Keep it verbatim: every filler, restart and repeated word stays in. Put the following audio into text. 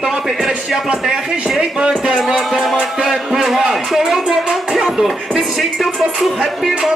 Então a pederastia a plateia rejeita. Mantém, mantém, mantém, porra. Então eu vou mantendo. Desse jeito eu faço rap, mano.